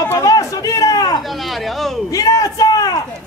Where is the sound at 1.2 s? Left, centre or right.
Centre.